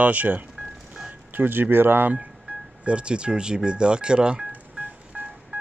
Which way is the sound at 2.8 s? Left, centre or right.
Right.